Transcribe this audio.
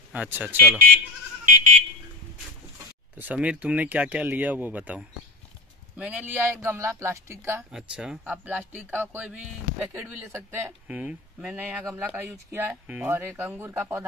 अच्छा चलो। तो समीर, तुमने क्या क्या लिया वो बताओ। मैंने लिया एक गमला प्लास्टिक का। अच्छा। आप प्लास्टिक का कोई भी पैकेट भी ले सकते हैं। मैंने यहाँ गमला का यूज किया है। और एक अंगूर का पौधा।